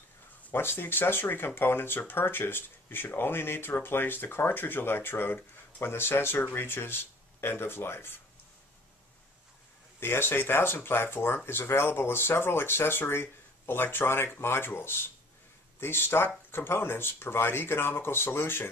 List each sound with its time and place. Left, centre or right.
0.5 s speech: left
9.9 s speech: left